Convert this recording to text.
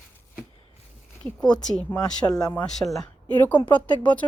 কি কচি, মাশাল্লাহ মাশাল্লাহ। এরকম প্রত্যেক বছর।